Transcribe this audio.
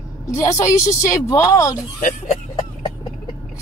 That's why you should shave bald.